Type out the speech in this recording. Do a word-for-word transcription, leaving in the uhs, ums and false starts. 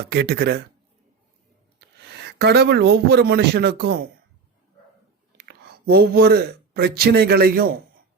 கேட்டுக்கிறேன். கடவுள் ஒவ்வொரு மனுஷனுக்கும் ஒவ்வொரு பிரச்சனைகளையும்.